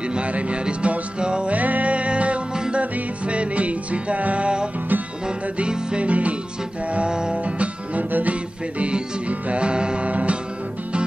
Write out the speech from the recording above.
Il mare mi ha risposto: è un'onda di felicità, un'onda di felicità, un'onda di felicità.